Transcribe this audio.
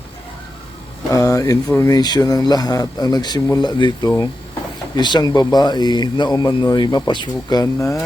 Information ng lahat, ang nagsimula dito, isang babae na umano'y mapasukan na.